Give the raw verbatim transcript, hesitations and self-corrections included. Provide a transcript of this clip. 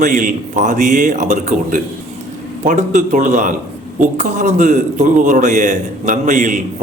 நன்மையில் பாதியே அவருக்கு உண்டு. படுத்து தொழுதால் உட்கார்ந்து தொழுபவருடைய நன்மையில்.